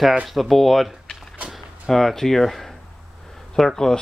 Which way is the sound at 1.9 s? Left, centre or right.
Centre.